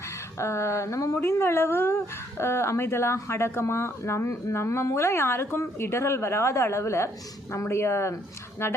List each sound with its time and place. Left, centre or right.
0.3 s speech: left
1.2 s speech: left